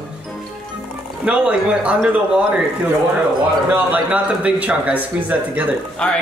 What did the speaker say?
No, like went under the water, it feels Go under the water. No, like not the big chunk. I squeezed that together. All right,